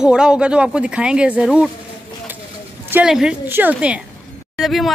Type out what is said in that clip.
हो रहा होगा तो आपको दिखाएंगे ज़रूर। चलें फिर चलते हैं। अभी।